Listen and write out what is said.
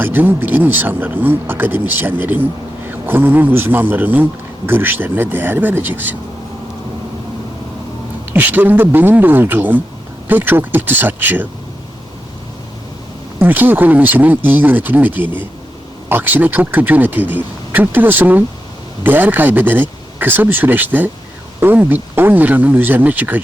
Aydın bilim insanlarının, akademisyenlerin, konunun uzmanlarının görüşlerine değer vereceksin. İşlerinde benim de olduğum pek çok iktisatçı, ülke ekonomisinin iyi yönetilmediğini, aksine çok kötü yönetildiğini, Türk lirasının değer kaybederek kısa bir süreçte 10 liranın üzerine çıkacağını,